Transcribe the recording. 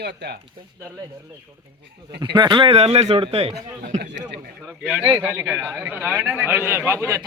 धरलंय धरलंय, सोडतोय.